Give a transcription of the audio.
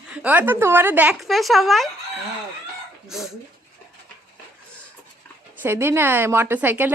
ও তো তোমারে দেখবে সবাই। সেদিন মোটরসাইকেল।